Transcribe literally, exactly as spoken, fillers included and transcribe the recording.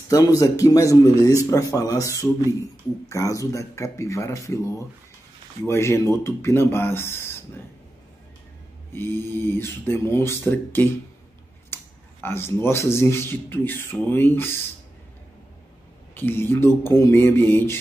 Estamos aqui mais uma vez para falar sobre o caso da capivara filó e o Agenor Tupinambás, né? E isso demonstra que as nossas instituições que lidam com o meio ambiente.